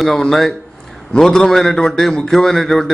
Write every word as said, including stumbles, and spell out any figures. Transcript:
ఉన్నాయి. నూతనమైనటువంటి ముఖ్యమైనటువంటి.